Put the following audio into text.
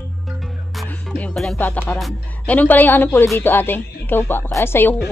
Yun pala yung patakaran. Ganun pala yung ano pulo dito, ate. Ikaw pa, kaya sa'yo.